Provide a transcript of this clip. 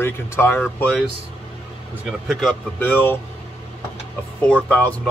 Brake and tire place is going to pick up the bill of $4,000.